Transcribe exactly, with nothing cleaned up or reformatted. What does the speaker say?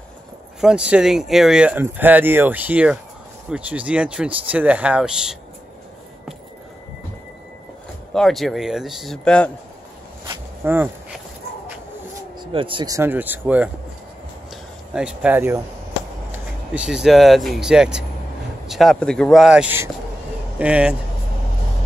Front sitting area and patio here, which is the entrance to the house. Large area. This is about, oh, it's about six hundred square. Nice patio. This is uh, the exact top of the garage, and